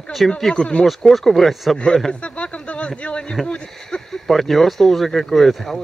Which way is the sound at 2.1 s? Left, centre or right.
Left.